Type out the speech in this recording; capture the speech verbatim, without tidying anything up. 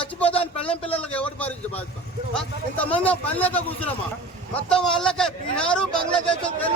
చచ్చిపోతాను పెళ్ళం పిల్లలకి ఎవరు భరించే బాధ్యత? ఆ? ఇంతమంది పని లేక కూర్చున్నామా? మొత్తం వాళ్ళకే బీహారు, బంగ్లాదేశ్.